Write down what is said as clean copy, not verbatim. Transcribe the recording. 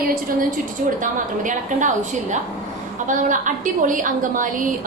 വെച്ചിട്ടൊന്ന് ചുറ്റിച്ചു കൊടുത്താൽ മാത്രം മതി, ഇളക്കേണ്ട ആവശ്യമില്ല. അപ്പോൾ നമ്മൾ അടിപൊളി അങ്കമാലി.